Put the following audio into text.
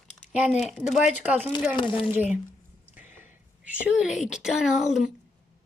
Yani Dubai çikolatamı görmeden önceydi. Şöyle iki tane aldım.